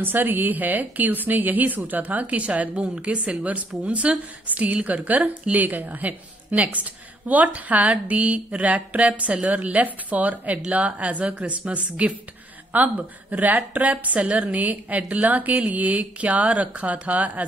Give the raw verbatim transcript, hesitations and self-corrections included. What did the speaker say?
Answer ये है कि उसने यही सोचा था कि शायद वो उनके silver spoons steel कर कर ले गया है। Next, what had the rat trap seller left for Adela as a Christmas gift? अब rat trap seller ने एडला के लिए क्या रखा था?